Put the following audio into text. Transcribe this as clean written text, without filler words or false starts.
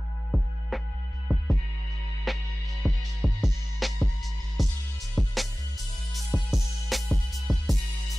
(no speech)